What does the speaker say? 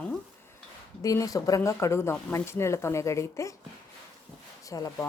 దీన్ని శుభ్రంగా కడుగుదాం. మంచినీళ్ళతోనే కడిగితే చాలా బాగుంటుంది.